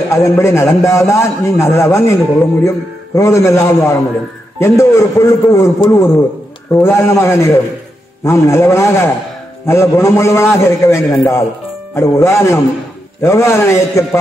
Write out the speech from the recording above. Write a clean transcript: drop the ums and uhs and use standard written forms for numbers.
அதன்படி நடந்தால்தான் நீ நல்லவன் என்று சொல்ல முடியும், குரோதம் இல்லாமல் வாழ முடியும். எந்த ஒரு பொருளுக்கும் ஒரு பொருள் ஒரு உதாரணமாக நிகழும். நாம் நல்லவனாக நல்ல குணமுள்ளவனாக இருக்க வேண்டும் என்றால் அது உதாரணம். யோகாரணயத்தில்.